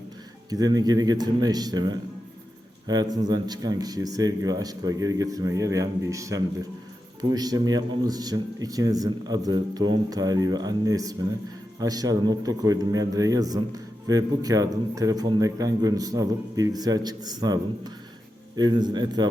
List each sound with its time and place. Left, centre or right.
0.5 s a man's voice: centre